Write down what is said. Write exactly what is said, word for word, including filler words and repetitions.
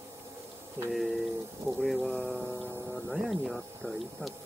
えー、これは納屋にあった板。